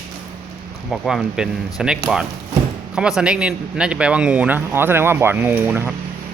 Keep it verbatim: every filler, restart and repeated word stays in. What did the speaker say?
เขาบอกว่ามันเป็น snake board คำว่า snake นี่น่าจะแปลว่างูนะ อ๋อ แสดงว่าบอร์ดงูนะครับ